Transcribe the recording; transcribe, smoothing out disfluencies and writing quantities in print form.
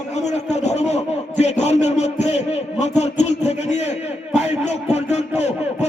এমন একটা ধর্ম যে ধর্মের মধ্যে মাথার চুল থেকে নিয়ে পায়ের নখ পর্যন্ত।